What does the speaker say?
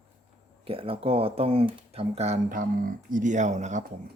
แกะแล้วก็ต้องทำการทำ EDL นะครับผม